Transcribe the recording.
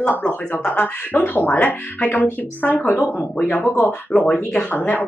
笠落去就得啦。咁同埋咧係咁貼身，佢都唔會有嗰個內衣嘅痕咧。我